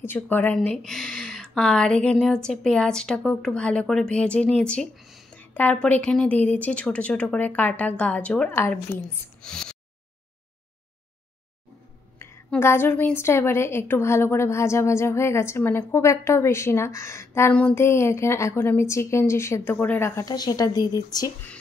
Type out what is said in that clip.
কিছু করার নেই। আর এখানে হচ্ছে পেঁয়াজটাকেও একটু ভালো করে ভেজে নিয়েছি। তারপর এখানে দিয়ে দিচ্ছি ছোট ছোট করে কাটা গাজর আর বিনস। গাজর বিনসটা এবারে একটু ভালো করে ভাজা ভাজা হয়ে গেছে, মানে খুব একটাও বেশি না। তার মধ্যেই এখন আমি চিকেন যে সেদ্ধ করে রাখাটা সেটা দিয়ে দিচ্ছি।